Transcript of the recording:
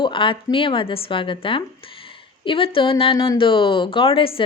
ಆತ್ಮೀಯವಾದ ಸ್ವಾಗತ. ಇವತ್ತು ನಾನೊಂದು ಗಾಡೆಸ್.